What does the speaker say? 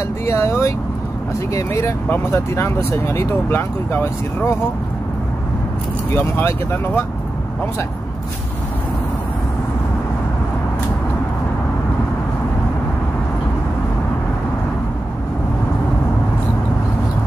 El día de hoy. Así que miren, vamos a estar tirando el señuelito blanco y cabecirrojo. Y vamos a ver qué tal nos va. Vamos a ver.